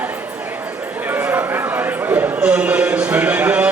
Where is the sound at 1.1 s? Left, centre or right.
Right.